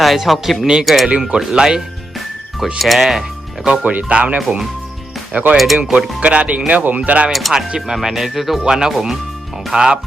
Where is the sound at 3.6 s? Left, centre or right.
Right.